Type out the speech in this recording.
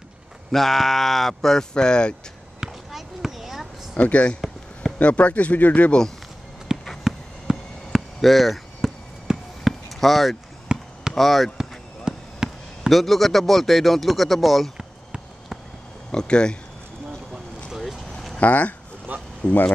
Nah, perfect. I do layups. Okay. Now practice with your dribble. There. Hard. Hard. Don't look at the ball, Tay. Don't look at the ball. Okay. Ha? Ugma.